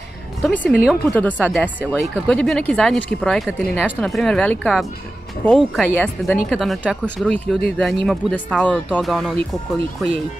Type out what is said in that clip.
To mi se milion puta do sad desilo i kad god je bio neki zajednički projekat ili nešto, na primjer, velika pouka jeste da nikada ne očekuješ od drugih ljudi da njima bude stalo do toga onoliko koliko je i